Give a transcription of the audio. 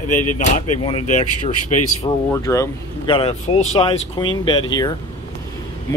They did not. They wanted the extra space for a wardrobe. We've got a full-size queen bed here.